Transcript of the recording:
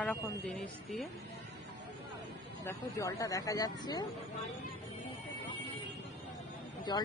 রকম জিনিস দিয়ে। দেখো জলটা দেখা যাচ্ছে, জল।